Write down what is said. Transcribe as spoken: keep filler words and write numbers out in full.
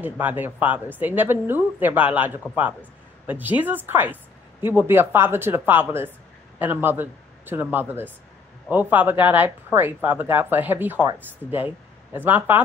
By their fathers. They never knew their biological fathers. But Jesus Christ, he will be a father to the fatherless and a mother to the motherless. Oh, Father God, I pray, Father God, for heavy hearts today. As my father